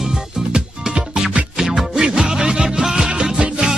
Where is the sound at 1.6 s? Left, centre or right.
Centre.